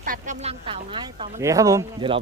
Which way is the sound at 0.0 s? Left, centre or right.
Right.